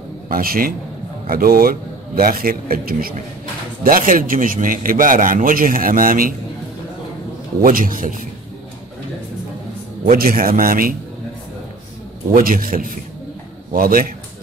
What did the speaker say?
ماشي؟ هدول داخل الجمجمة. داخل الجمجمة عبارة عن وجه أمامي ووجه خلفي، وجه أمامي ووجه خلفي. واضح؟